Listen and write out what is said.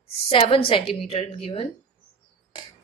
7 centimeter in given.